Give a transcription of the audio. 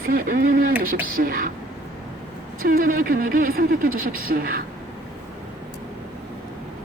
올려놓아 주십시오. 충전할 금액을 선택해 주십시오.